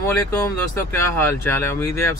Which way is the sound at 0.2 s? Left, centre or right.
Centre.